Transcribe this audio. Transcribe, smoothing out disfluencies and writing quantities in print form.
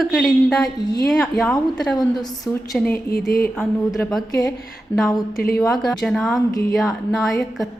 ಗಳಿಂದ ಯಾವುದರ ಒಂದು ಸೂಚನೆ ಇದೆ ಅನ್ನುವುದರ ಬಗ್ಗೆ ನಾವು ತಿಳಿಯುವಾಗ ಜನಾಂಗೀಯ ನಾಯಕತ್ವ.